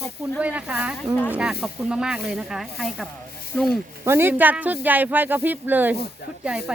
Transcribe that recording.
ขอบคุณด้วยนะคะจ้ะขอบคุณมากๆเลยนะคะ ให้กับลุง วันนี้จัดชุดใหญ่ไฟกระพริบเลย ชุดใหญ่ไฟ